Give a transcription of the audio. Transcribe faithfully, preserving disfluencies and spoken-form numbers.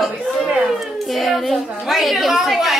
Yeah, they taking pictures.